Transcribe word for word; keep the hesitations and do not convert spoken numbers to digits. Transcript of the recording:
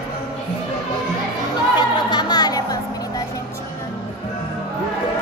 Não quer trocar malha com as meninas da Argentina.